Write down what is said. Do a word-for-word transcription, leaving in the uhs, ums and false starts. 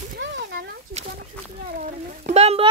No, en la noche ya no sentía dormir. Bambo.